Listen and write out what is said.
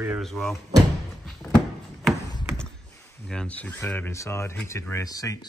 Rear as well. Again, superb inside, heated rear seats.